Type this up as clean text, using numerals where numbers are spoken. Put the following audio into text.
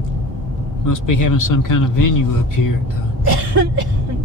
Must be having some kind of venue up here at the